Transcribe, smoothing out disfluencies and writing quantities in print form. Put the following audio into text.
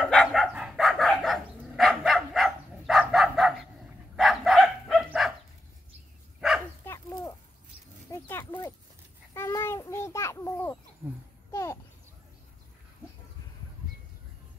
Mama, bu.